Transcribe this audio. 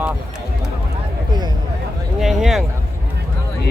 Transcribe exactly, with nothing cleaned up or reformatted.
ไงแห้ง